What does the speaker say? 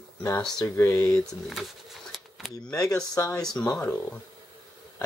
Master Grades and the mega size model.